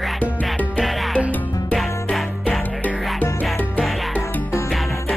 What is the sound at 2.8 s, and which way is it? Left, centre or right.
Music, left.